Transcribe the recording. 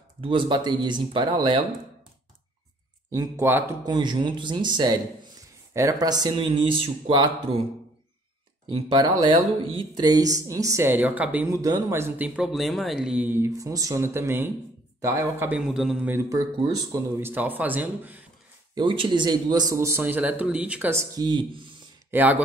Duas baterias em paralelo, em quatro conjuntos em série. Era para ser no início 4 em paralelo e 3 em série. Eu acabei mudando, mas não tem problema, ele funciona também, tá? Eu acabei mudando no meio do percurso quando eu estava fazendo. Eu utilizei duas soluções eletrolíticas, que é água